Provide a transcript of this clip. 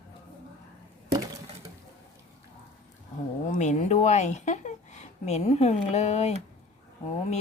โหเหม็นด้วย เหม็นหึงเลย โหมี